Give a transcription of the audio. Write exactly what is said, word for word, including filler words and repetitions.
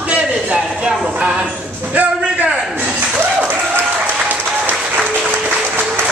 Ladies and gentlemen, the Regans.